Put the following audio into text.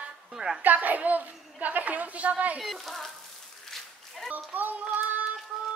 Kakay move. Kakay move si Kakay. Kung.